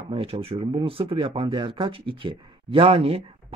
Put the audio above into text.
Yapmaya çalışıyorum. Bunu 0 yapan değer kaç? 2. Yani